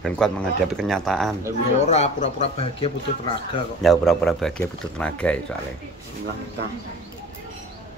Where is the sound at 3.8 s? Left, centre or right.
Centre.